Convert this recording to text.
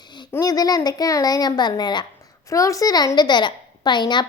ഇനി ഇതിൽ എന്തൊക്കെയാണുള്ളത് ഞാൻ പറഞ്ഞുതരാം. ഫ്രൂട്ട്സ് രണ്ട് തരം, പൈനാപ്പിൾ.